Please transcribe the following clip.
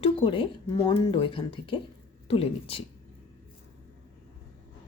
একটু করে মণ্ড এখান থেকে তুলে নিচ্ছি।